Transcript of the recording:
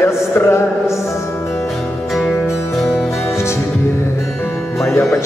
Страсть, в тебе моя.